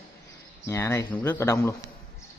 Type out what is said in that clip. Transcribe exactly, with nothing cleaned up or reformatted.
Nhà ở đây cũng rất là đông luôn.